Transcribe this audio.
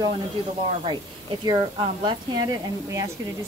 Go in and do the lower right. If you're left-handed and we ask you to do